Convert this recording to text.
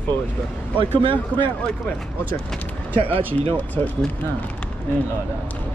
Thought it's better. Oi, come here, come here, oi, come here. I'll check. Check, actually, you know what? Touch me. Nah, it ain't like that.